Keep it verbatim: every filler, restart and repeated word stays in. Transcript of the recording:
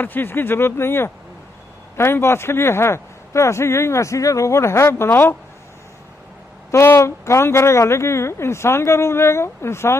हर चीज़ की ज़रूरत नहीं है, टाइम पास के लिए है। तो ऐसे यही मैसेज है, रोबोट है बनाओ तो काम करेगा, लेकिन इंसान का रूप लेगा, इंसान।